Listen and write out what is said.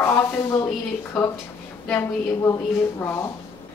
Often we'll eat it cooked than we will eat it raw.